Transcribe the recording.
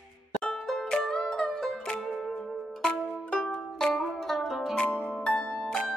(no speech)